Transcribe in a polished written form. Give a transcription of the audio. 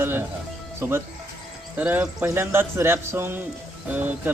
सोबत. तर पहिल्यांदाच रॅप सॉन्ग.